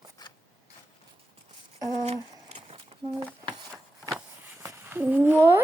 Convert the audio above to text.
Mana. Voy!